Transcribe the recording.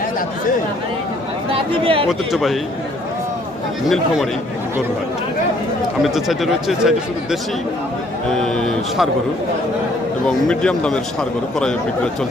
ঐতিহ্যবাহী নীলফামারী গরুর হাট। আমি যে সাইডে রয়েছে সাইডে শুধু দেশি ষাঁড় গরু এবং মিডিয়াম দামের ষাঁড় গরু ক্রয় বিক্রয় চলছে।